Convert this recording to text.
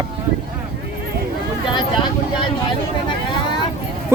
คุณยายจ๋าคุณยายถ่ายรูปเลยนะครับ